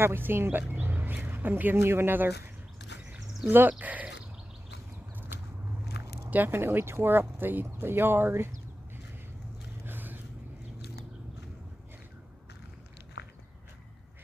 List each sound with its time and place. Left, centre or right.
0.0 s speech: right
3.4 s speech: right
6.3 s speech: right
9.8 s vehicle: right